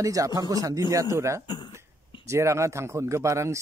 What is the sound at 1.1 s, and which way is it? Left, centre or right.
Speech, right.